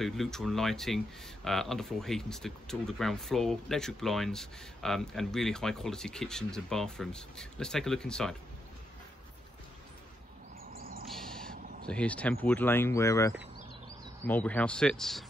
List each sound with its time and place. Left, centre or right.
0.0 s speech: centre
10.8 s bird: right
11.1 s owl: centre
11.9 s speech: centre